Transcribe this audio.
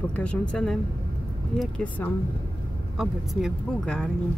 Pokażę ceny, jakie są obecnie w Bułgarii.